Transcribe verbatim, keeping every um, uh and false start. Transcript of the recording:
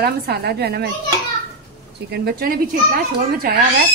मसाला जो है ना, मैं चिकन, बच्चों ने पीछे इतना शोर मचाया हुआ है।